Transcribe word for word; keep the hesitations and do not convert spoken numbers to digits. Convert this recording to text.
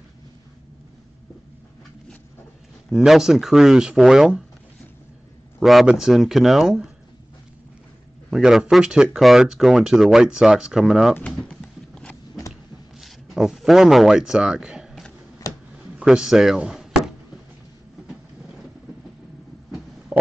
Nelson Cruz foil. Robinson Cano. We got our first hit cards going to the White Sox coming up. A former White Sox, Chris Sale.